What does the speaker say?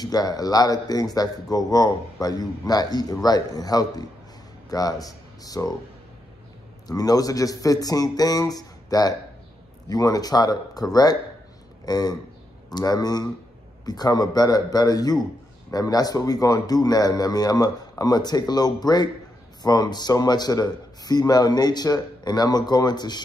You got a lot of things that could go wrong by you not eating right and healthy, guys. So, I mean, those are just 15 things that you want to try to correct and, you know what I mean, become a better you. I mean, that's what we're going to do now. I mean, I'm going to take a little break from so much of the female nature, and I'm going to go into